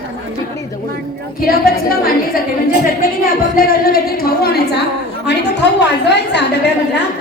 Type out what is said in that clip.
खिरापत सुद्धा मांडली जाते. म्हणजे प्रत्येकाने आपापल्या घरनं काहीतरी खाऊ आणायचा आणि तो खाऊ वाजवायचा डब्यामधला.